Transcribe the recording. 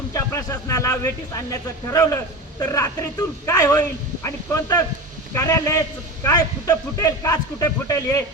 तुमच्या प्रशासनाला वेठीस आणण्याचं ठरवलं तर रात्रीतून काय होईल आणि कोणतं कार्यालय काय कुठं फुटेल, काच कुठे फुटेल हे.